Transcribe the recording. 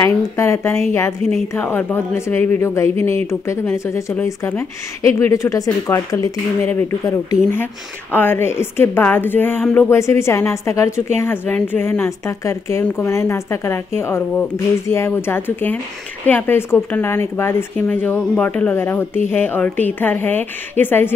Time उतना रहता नहीं, याद भी नहीं था और बहुत दिनों से मेरी वीडियो गई भी नहीं यूट्यूब पे, तो मैंने सोचा चलो इसका मैं एक वीडियो छोटा सा रिकॉर्ड कर लेती हूँ। ये मेरा बेटू का रूटीन है। और इसके बाद जो है हम लोग वैसे भी चाय नाश्ता कर चुके हैं। हस्बैंड जो है नाश्ता करके उनको मैंने नाश्ता करा के और वो भेज दिया है, वो जा चुके हैं। तो यहाँ पे इसको उपटन लगाने के बाद इसकी में जो बॉटल वगैरह होती है और टीथर है, ये सारी।